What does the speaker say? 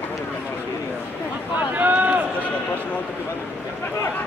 La prossima volta che vado.